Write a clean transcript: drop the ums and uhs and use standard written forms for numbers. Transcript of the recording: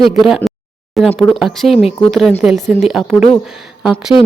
దగ్గర అప్పుడు అక్షయ్ మీ కూతురని తెలిసింది. అప్పుడు అక్షయ్.